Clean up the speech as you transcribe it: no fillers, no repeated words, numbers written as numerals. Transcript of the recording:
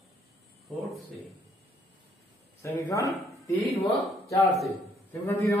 4 से, समीकरण 3 व 4 से। समीकरण 3।